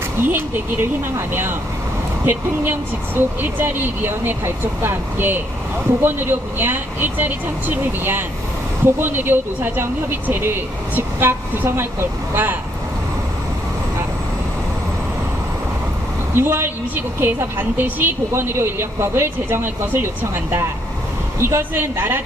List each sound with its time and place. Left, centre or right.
0.3 s a woman's voice: right
16.3 s a woman's voice: right